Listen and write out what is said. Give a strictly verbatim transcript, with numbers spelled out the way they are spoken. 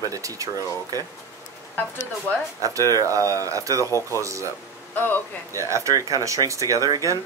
Bit of tea tree oil, okay? After the what? After uh, after the hole closes up. Oh, okay. Yeah, after it kind of shrinks together again.